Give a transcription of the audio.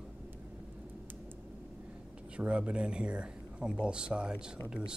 Just rub it in here on both sides. I'll do the